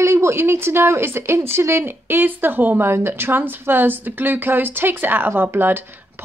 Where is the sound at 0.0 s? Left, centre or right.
Right.